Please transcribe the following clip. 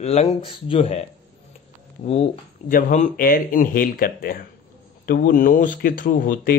Lungs जो है वो जब हम एयर इनहेल करते हैं तो वो नोज़ के थ्रू होते।